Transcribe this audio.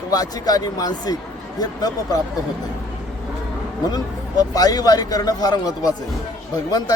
वाचिक आणि मानसिक हे तप प्राप्त होतं. म्हणून पायीवारी करणं फार महत्त्वाचं आहे. भगवंता.